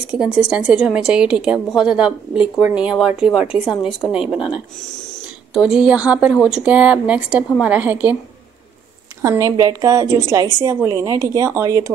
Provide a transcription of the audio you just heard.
इसकी कंसिस्टेंसी जो हमें चाहिए, ठीक है, बहुत ज़्यादा लिक्विड नहीं है, वाटरी वाटरी से हमने इसको नहीं बनाना है। तो जी यहाँ पर हो चुका है। अब नेक्स्ट स्टेप हमारा है कि हमने ब्रेड का जो स्लाइस है वो लेना है, ठीक है, और ये थोड़ा।